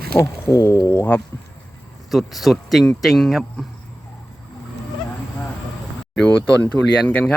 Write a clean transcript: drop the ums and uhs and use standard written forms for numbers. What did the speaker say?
โอ้โหครับ สุดๆจริง ๆ ครับ ดูต้นทุเรียนกันครับ